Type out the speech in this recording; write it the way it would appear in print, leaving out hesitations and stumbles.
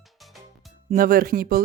На верхній полиці.